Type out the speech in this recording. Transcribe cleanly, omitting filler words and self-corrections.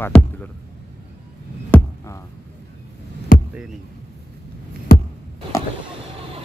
Dulur. Nah, seperti ini.